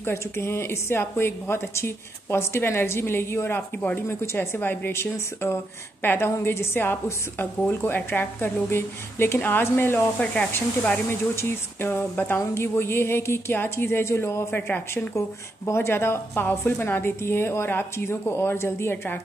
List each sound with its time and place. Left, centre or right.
0.0 s a woman's voice: left
3.5 s speech: left
4.1 s a woman's voice: left
4.6 s a woman's voice: left
14.5 s speech: left
15.1 s a woman's voice: left